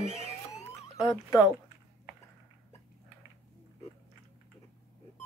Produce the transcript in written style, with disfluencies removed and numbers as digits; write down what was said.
A dol.